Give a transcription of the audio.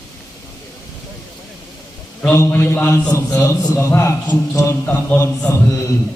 โรงพยาบาลส่งเสริมสุขภาพชุมชนตำบลสะพือ